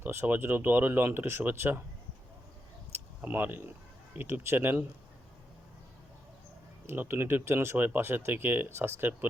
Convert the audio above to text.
তো সবার জন্য দোয়া রইল, আন্তরিক শুভেচ্ছা। আমার ইউটিউব চ্যানেল, নতুন ইউটিউব চ্যানেল, সবাই পাশে থেকে সাবস্ক্রাইব করে।